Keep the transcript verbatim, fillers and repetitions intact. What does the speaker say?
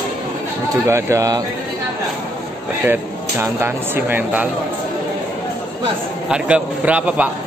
Ini juga ada pedet jantan simental. Harga berapa, Pak?